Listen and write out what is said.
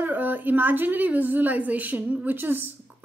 Imaginary visualization, which is